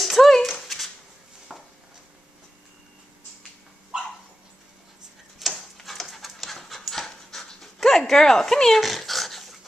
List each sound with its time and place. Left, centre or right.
0.0 s a sound: centre
5.4 s tick-tock: centre
5.9 s pant: centre
8.1 s speech: centre
8.8 s dog: centre